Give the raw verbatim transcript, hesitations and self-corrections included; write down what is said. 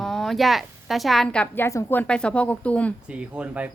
อ๋อยายตาชาญกับยายสมควรไปสภกกตูม สี่คนไป